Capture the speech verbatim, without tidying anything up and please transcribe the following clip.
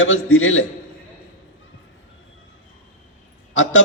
Syllabus दिलेला आहे. आता.